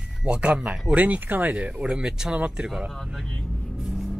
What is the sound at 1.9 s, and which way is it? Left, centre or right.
Speech, centre.